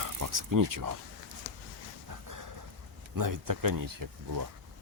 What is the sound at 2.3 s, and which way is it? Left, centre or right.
Dog, right.